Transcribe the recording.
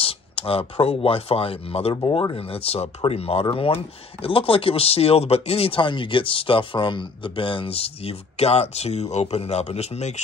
Pro Wi-Fi motherboard, and it's a pretty modern one. It looked like it was sealed, but anytime you get stuff from the bins, you've got to open it up and just make